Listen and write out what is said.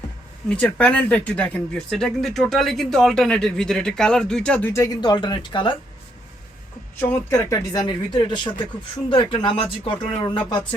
নিচের প্যানেলটা একটু দেখেন ভিউয়ার্স, এটা কিন্তু টোটালি কিন্তু অল্টারনেটের ভিতরে। এটা কালার দুইটা, দুইটাই কিন্তু অল্টারনেট কালার। খুব চমৎকার একটা ডিজাইনের ভিতরে। এটার সাথে খুব সুন্দর একটা নামাজি কটনের ওড়না পাচ্ছেন।